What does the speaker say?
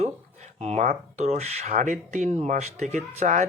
মাত্র 3.5 মাস থেকে 4।